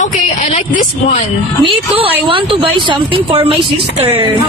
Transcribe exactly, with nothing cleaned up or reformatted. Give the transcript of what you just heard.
Okay, I like this one. Me too. I want to buy something for my sister.